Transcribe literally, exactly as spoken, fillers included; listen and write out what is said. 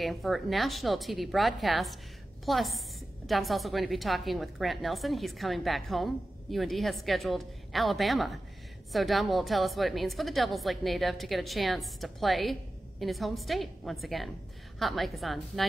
Game for national T V broadcast. Plus, Dom's also going to be talking with Grant Nelson. He's coming back home. U N D has scheduled Alabama. So Dom will tell us what it means for the Devils Lake native to get a chance to play in his home state once again. Hot Mic is on nine.